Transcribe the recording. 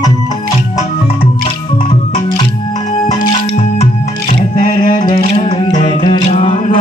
Dasharatha Nandana.